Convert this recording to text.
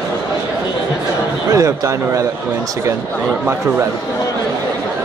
Really hope Dino Rabbit wins again, or Macro Rabbit.